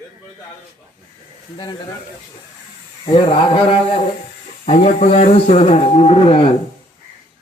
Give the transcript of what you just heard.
అయ్యో రాఘవరావు గారు, అయ్యప్ప గారు, శివగారు ముగ్గురు రావాలి.